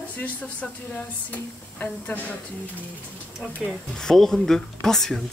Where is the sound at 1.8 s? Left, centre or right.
Left.